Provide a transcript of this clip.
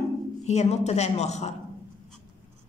هي المبتدأ المؤخر.